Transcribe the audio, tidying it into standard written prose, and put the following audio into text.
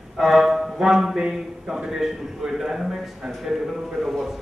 One being computational fluid dynamics. I'll tell you a little bit of what's